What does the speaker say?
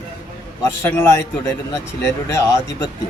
വർഷങ്ങളായി തുടരുന്ന ചിലരുടെ ആധിപത്യം.